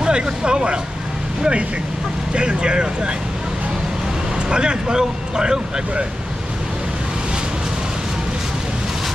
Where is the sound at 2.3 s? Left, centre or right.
Right.